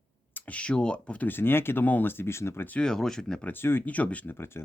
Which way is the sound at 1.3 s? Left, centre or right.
Left.